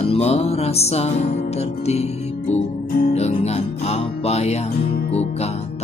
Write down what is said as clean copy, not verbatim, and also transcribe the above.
Merasa tertipu dengan apa yang kukatakan.